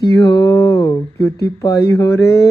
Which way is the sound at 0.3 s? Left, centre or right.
Centre.